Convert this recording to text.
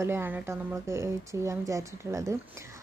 പോലെയാണ് കേട്ടോ നമ്മൾ ചെയ്യാൻ വിചാരിച്ചിട്ടുള്ളത്.